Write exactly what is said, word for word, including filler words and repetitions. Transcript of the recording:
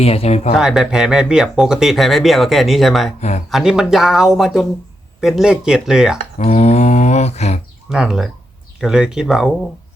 บี้ยใช่ไหมพ่อ ใช่แบบแผ่แม่เบี้ย ปกติแผ่แม่เบี้ยก็แค่นี้ใช่ไหม ครับ อันนี้มันยาวมาจนเป็นเลขเจ็ดเลยอ่ะ อ๋อครับ นั่นเลย ก็เลยคิดว่า โอ้